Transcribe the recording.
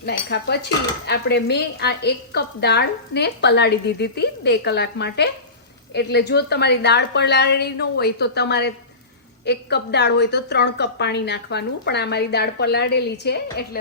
નાખ્યા પછી આપણે મેં આ 1 કપ દાળને પલાળી દીધી હતી 2 કલાક માટે. એટલે જો તમારી દાળ પલાળેલી ન હોય તો તમારે 1 કપ દાળ હોય તો 3 કપ પાણી નાખવાનું, પણ આ મારી દાળ પલાળેલી છે એટલે.